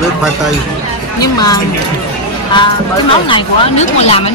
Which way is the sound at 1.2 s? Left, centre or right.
Centre.